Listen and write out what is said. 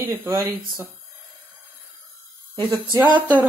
Мире творится. Этот театр.